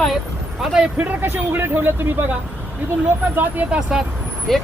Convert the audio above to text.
आहेत. आता हे फिडर कसे उघडे ठेवले तुम्ही बघा. इथून लोक जात येत असतात. एक.